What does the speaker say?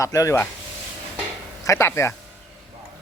ตัดเร็วดีกว่า ใครตัดเนี่ย